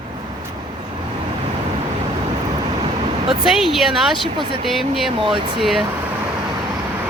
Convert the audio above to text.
Оце і є наші позитивні емоції.